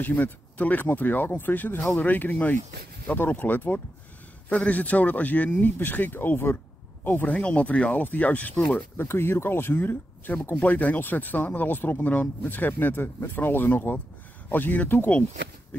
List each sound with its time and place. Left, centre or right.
0.0 s speech: left
7.3 s speech: left
8.9 s speech: left